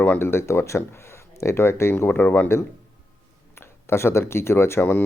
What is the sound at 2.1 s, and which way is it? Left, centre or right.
Speech, left.